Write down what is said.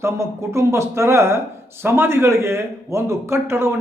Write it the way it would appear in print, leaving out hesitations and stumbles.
ತಮ್ಮ ಕುಟುಂಬಸ್ಥರ ಸಮಾಧಿಗಳಿಗೆ ಒಂದು ಕಟ್ಟಡವನ್ನು.